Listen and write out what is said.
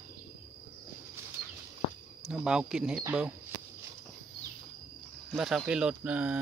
Nó bao kín hết bầu. Và sau khi lột.